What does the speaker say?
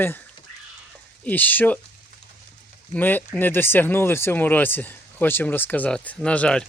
І що ми не досягнули в цьому році, хочемо розказати. На жаль.